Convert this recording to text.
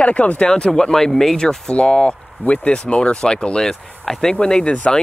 Kind of comes down to what my major flaw with this motorcycle is. I think when they designed